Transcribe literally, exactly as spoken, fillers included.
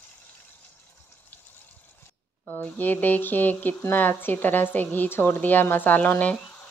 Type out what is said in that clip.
और ये देखिए कितना अच्छी तरह से घी छोड़ दिया मसालों ने।